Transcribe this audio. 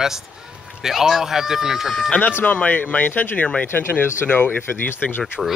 West, they all have different interpretations. And that's not my intention here. My intention is to know if these things are true.